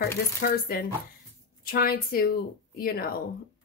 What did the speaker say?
This person trying to, you know,